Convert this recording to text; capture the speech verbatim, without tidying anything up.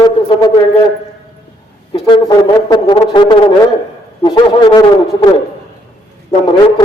ಸಂಬಂಧ ಹೆಂಗೆ ಕೃಷ್ಣ ಸರ್ ಮತ್ತೆ ತಮ್ಮ ಗಮನಕ್ಕೆ ಹೇಳ್ತಾ ಇದ್ದಾನೆ. ವಿಶೇಷವಾಗಿ ನೋಡಿ ಒಂದು ಚಿತ್ರ ನಮ್ಮ ರೈತರು.